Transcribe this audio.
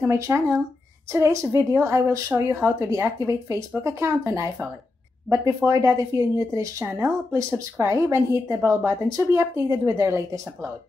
To my channel. Today's video, I will show you how to deactivate Facebook account on iPhone. But before that, if you're new to this channel, please subscribe and hit the bell button to be updated with our latest upload.